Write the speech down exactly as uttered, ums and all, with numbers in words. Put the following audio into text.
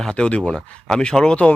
হাতেও দিব না। আমি সর্বপ্রথম।